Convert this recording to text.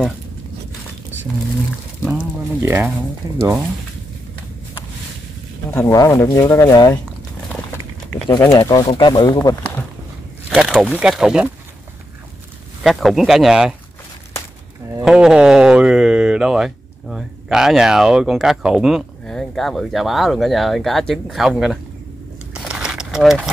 Nắng quá nó dạ không thấy rõ. Thành quả mình được nhiêu đó cả nhà ơi. Được cho cả nhà coi con cá bự của mình. Cá khủng, cá khủng. Cá khủng cả nhà. Ôi, đâu rồi? Cả nhà ơi, con cá khủng. Cá bự chà bá luôn cả nhà ơi, cá trứng không cả nè. Ôi.